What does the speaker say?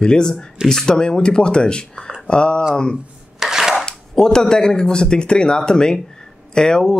Beleza? Isso também é muito importante. Outra técnica que você tem que treinar também é o